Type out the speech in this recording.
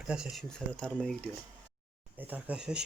Arkadaşlar, şimdi Serhat aramaya gidiyorum. Evet arkadaşlar.